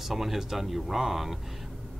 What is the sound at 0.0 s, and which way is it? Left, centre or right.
Speech, centre.